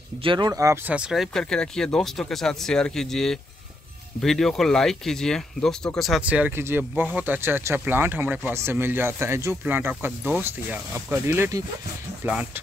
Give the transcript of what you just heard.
ज़रूर आप सब्सक्राइब करके रखिए, दोस्तों के साथ शेयर कीजिए, वीडियो को लाइक कीजिए, दोस्तों के साथ शेयर कीजिए। बहुत अच्छा अच्छा प्लांट हमारे पास से मिल जाता है। जो प्लांट आपका दोस्त या आपका रिलेटिव प्लांट।